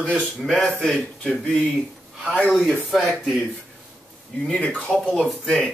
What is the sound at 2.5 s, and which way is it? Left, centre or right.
Speech, centre.